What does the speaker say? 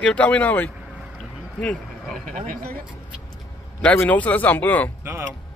Give it away now, boy. That we know so sample. No.